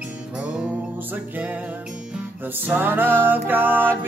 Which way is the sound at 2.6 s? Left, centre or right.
Right.